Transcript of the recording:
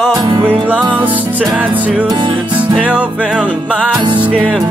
We lost tattoos, it's still in my skin.